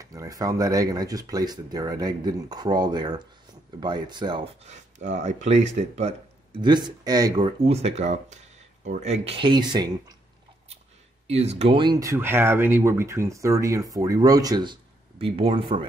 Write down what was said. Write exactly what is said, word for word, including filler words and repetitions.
And I found that egg and I just placed it there. An egg didn't crawl there by itself. Uh, I placed it, but this egg or ootheca or egg casing is going to have anywhere between thirty and forty roaches be born from it.